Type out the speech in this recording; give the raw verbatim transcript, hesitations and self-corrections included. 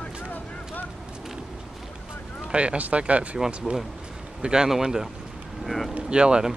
Hey, ask that guy if he wants a balloon. The guy in the window. Yeah. Yell at him.